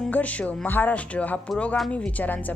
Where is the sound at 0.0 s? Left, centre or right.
Centre.